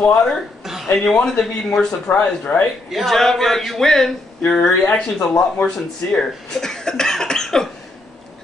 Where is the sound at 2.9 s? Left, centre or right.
Centre.